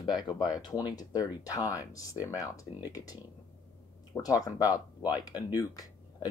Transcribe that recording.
Tobacco by a 20 to 30 times the amount in nicotine. We're talking about like a nuke. A